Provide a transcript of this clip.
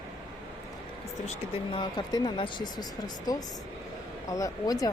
Ось трошки дивна картина, наче Ісус Христос, але одяг.